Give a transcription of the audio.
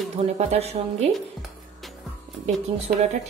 ধনেপাতার সঙ্গে বেকিং সোডাটা।